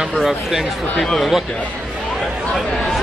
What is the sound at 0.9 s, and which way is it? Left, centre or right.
Speech, centre.